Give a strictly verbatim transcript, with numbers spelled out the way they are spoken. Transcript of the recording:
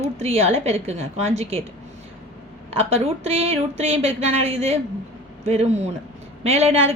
Root த்ரீயால் பெருக்குங்க conjugate. அப்போ root three root த்ரீயும் பெருக்குனா என்ன கிடைக்குது? வெறும் மூணு. மேலே என்ன?